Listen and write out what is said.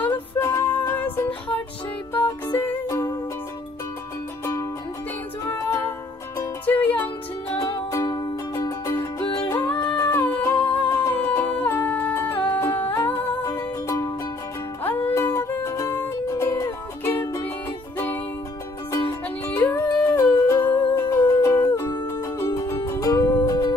Full of flowers and heart-shaped boxes and things we're all too young to know. But I love it when you give me things and you.